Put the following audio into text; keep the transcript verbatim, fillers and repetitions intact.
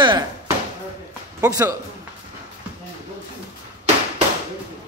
복서.